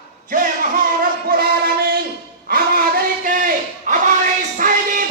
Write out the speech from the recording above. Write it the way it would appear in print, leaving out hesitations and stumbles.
যে মহান রব্বুল আলামিন আমাদেরকে আবার এই সাইদি।